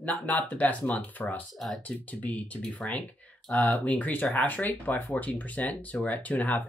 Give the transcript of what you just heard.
Not the best month for us, to be frank. We increased our hash rate by 14%, so we're at 2.5